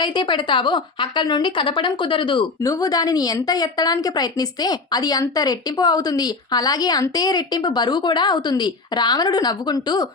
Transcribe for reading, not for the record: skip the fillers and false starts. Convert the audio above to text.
అయితే పెడతావో అక్కడి నుండి కదపడం కుదరదు. నువ్వు దానిని ఎంత ఎత్తడానికి ప్రయత్నిస్తే అది అంత రెట్టింపు అవుతుంది. అలాగే అంతే రెట్టింపు బరువు కూడా అవుతుంది. రావణుడు నవ్వుకుంటూ.